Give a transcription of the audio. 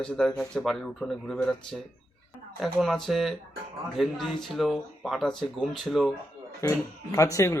এসে দাঁড়িয়ে থাকছে, বাড়ির উঠোনে ঘুরে বেড়াচ্ছে। এখন আছে ভেন্ডি ছিল, পাট আছে, গম ছিল। খাচ্ছে এগুলো?